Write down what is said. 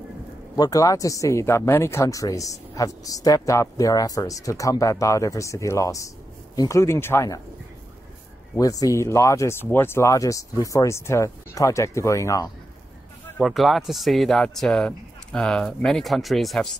We're glad to see that many countries have stepped up their efforts to combat biodiversity loss, including China, with the world's largest reforest project going on. We're glad to see that many countries have